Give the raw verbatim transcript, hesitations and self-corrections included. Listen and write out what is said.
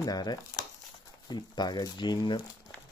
Il packaging.